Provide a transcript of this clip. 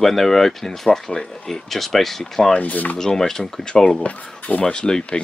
When they were opening the throttle, it just basically climbed and was almost uncontrollable, almost looping.